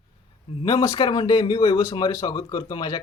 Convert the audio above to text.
नमस्कार मंडळी, मी वैभव समारे स्वागत करतो माझ्या.